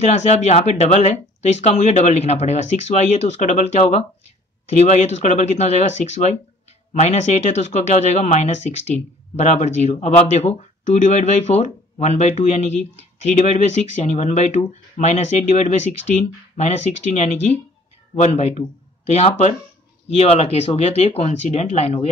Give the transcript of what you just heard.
तरह से अब यहाँ पे डबल है तो इसका मुझे डबल लिखना पड़ेगा। 6y है तो उसका डबल क्या होगा, 3y है तो उसका डबल कितना हो जाएगा 6y, -8 है तो उसका क्या हो जाएगा -16 बराबर 0। अब आप देखो 2 डिवाइड बाई 4 1/2 यानी कि 3 डिवाइड बाई 6 यानी 1/2, -8 डिवाइड बाई 16 -16 यानी कि 1/2। तो यहाँ पर ये वाला केस हो गया, तो ये कोइंसिडेंट लाइन हो गई।